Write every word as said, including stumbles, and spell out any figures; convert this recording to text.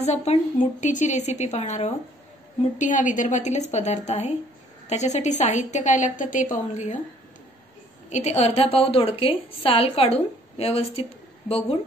आज आपण मुठ्ठीची रेसिपी पाहणार आहोत. मुठ्ठी हा विदर्भातीलच पदार्थ आहे. त्याच्यासाठी साहित्य काय लागतं ते पाहून घेऊया. इथे अर्धा पाव दोडके साल काढून व्यवस्थित बघून.